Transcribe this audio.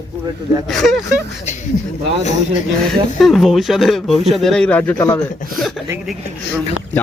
ভবিষ্যতে এরাই রাজ্য চালাবে। দেখি দেখি।